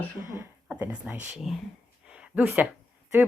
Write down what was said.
А ти не знаєш її. Дуся,